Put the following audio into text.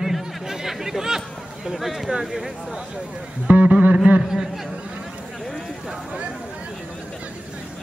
Daddy versus.